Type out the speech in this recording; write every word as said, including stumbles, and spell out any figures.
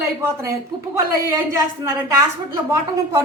అయిపోతున్నాయి. కుప్ప పళ్ళు ఏం చేస్తున్నారంటే హాస్పిటల్లో పోవటం.